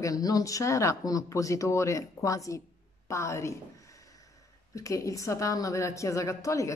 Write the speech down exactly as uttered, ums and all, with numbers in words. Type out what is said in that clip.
Che non c'era un oppositore quasi pari, perché il Satan della Chiesa Cattolica.